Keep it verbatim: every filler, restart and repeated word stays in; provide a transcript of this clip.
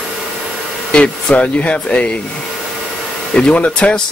If uh, you have a, if you want to test.